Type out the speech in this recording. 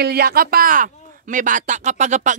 Pamilya ka pa. May bata ka pa.